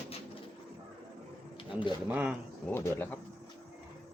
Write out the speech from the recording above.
น้ำเดือดหรือมั้งโอ้เดือดแล้วครับ